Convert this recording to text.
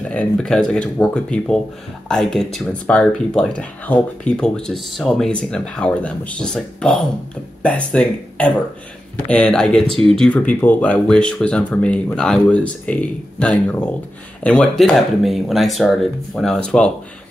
And because I get to work with people, I get to inspire people, I get to help people, which is so amazing, and empower them, which is just like, boom, the best thing ever. And I get to do for people what I wish was done for me when I was a 9-year-old. And what did happen to me when I started when I was 12.